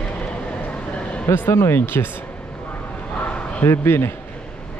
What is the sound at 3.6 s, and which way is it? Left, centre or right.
Speech, left.